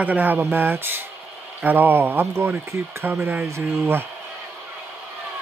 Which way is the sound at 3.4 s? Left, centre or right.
Right.